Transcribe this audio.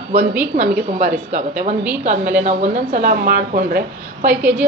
ಒಂದು ವೀಕ್ ನಮಗೆ ತುಂಬ ರಿಸ್ಕ್ ಆಗುತ್ತೆ. ಒಂದು ವೀಕ್ ಆದಮೇಲೆ ನಾವು ಒಂದೊಂದು ಸಲ ಮಾಡಿಕೊಂಡ್ರೆ 5 kg.